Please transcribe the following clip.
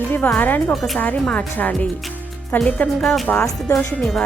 ఇవి వారానికి ఒకసారి మార్చాలి. ఫలితంగా వాస్తు దోష నివారణ.